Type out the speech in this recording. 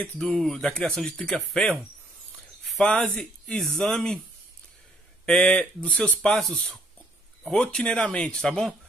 Da criação de trinca-ferro, faz exame dos seus passos rotineiramente, tá bom?